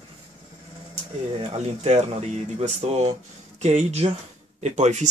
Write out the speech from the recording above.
all'interno di questo cage e poi